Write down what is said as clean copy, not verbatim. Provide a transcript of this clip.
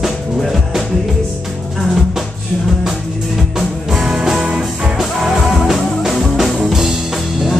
Well, at least I'm trying anyway.